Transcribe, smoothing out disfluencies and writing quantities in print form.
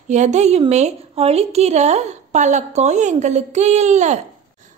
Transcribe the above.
எதையுமே அழிக்கிற பழக்கம் எங்களுக்கு இல்லை.